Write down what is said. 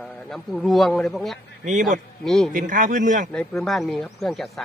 น้ำผึ้งรวงอะไรพวกเนี้ย มีหมด มี สินค้าพื้นเมือง ในพื้นบ้านมีครับเครื่องจักสาน